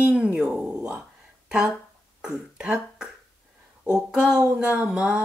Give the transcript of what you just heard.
人形はタックタク、お顔が。